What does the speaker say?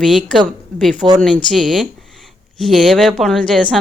Week before నుంచి ఏవే పనులు చేశాను.